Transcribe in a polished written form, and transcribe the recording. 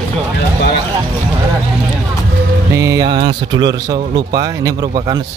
Ini yang sedulur lupa, ini merupakan.